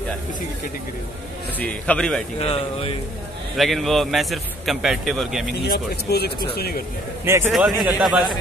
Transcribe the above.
उसी की कैटेगरी। जी, खबरी बैठी। हाँ, वही। लेकिन वो मैं सिर्फ कंपेटिटिव और गेमिंग ही स्पोर्ट्स। एक्सपोज तो नहीं करते? नहीं, एक्सपोज नहीं करता बस।